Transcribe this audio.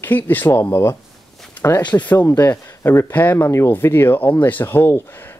Keep this lawnmower, and I actually filmed a repair manual video on this, a whole